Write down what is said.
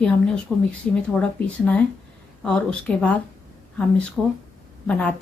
कि हमने उसको मिक्सी में थोड़ा पीसना है और उसके बाद हम इसको बनाते।